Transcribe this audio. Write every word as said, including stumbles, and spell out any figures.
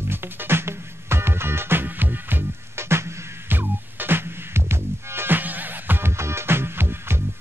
(no speech)